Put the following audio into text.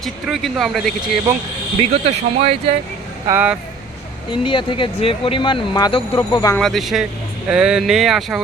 চিত্রই কিন্তু আমরা দেখেছি। এবং বিগত সময়ে যে ইন্ডিয়া থেকে যে পরিমাণ মাদকদ্রব্য বাংলাদেশে নিয়ে আসা।